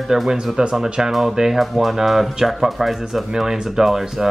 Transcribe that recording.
Their wins with us on the channel. They have won jackpot prizes of millions of dollars.